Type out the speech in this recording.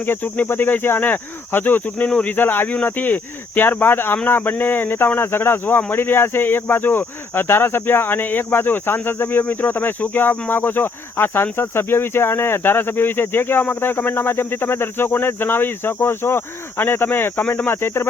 કે ચૂંટણી પતી ગઈ છે અને હજુ ચૂંટણીનું રિઝલ્ટ આવ્યું નથી. ત્યારબાદ આમના બંને નેતાઓના ઝઘડા જોવા મળી રહ્યા છે, એક બાજુ ધારાસભ્ય અને એક બાજુ સાંસદ સભ્ય. મિત્રો, તમે શું કહેવા માંગો છો આ સાંસદ સભ્ય વિશે અને ધારાસભ્ય વિશે? જે કહેવા માંગતા હોય કમેન્ટના માધ્યમથી તમે દર્શકોને જણાવી શકો છો અને તમે કમેન્ટમાં ચૈતરભાઈ.